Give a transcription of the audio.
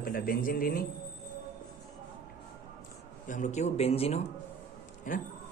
पहिला बेन्जिन लिने, यो हाम्रो के हो? बेन्जिन हो, हैन।